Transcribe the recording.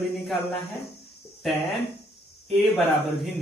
निकालना है, tan A बराबर भी।